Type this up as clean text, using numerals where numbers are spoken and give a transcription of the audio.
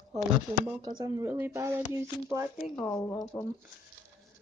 All of them because I'm really bad at using black ink, all of them.